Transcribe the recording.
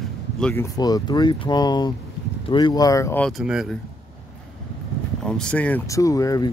Looking for a three-prong, three-wire alternator. I'm seeing two every.